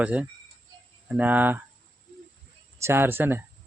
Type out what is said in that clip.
છે અને આ ચાર છે ને.